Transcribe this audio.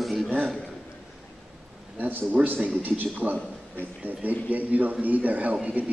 Need them. And that's the worst thing to teach a club, that you don't need their help. You can be